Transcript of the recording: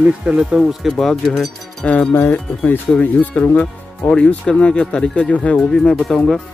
Mix कर लेता हूँ। उसके बाद जो है मैं इसको यूज़ करूँगा और यूज़ करने का तरीका जो है वो भी मैं बताऊँगा।